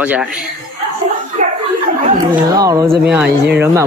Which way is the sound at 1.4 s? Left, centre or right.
Right.